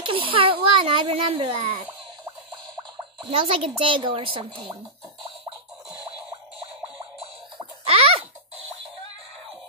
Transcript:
In part 1, I remember that. That was like a day ago or something. Ah!